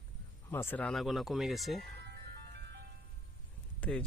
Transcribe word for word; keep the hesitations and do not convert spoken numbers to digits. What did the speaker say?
মাছের আনাগোনা কমে গেছে। তো এই।